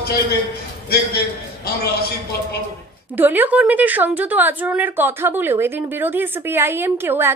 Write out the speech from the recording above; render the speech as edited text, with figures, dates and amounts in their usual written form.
চাইবেন, দেখবেন আমরা আশীর্বাদ পাবো। দলীয় কর্মীদের সংযত আচরণের কথা বলেও এদিন বিরোধী সিপিআইএমকেও।